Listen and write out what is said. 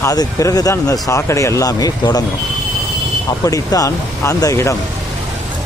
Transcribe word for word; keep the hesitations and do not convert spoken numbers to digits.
அதுக்கு பிறகுதான் அந்த சாக்கடை எல்லாமே தொடங்கும். அப்படித்தான் அந்த இடம்.